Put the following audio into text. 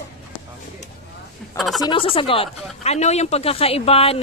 Oh, sino sasagot? Ano yung pagkakaiba?